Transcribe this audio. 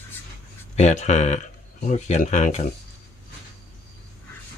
85เราเขียนห่างกัน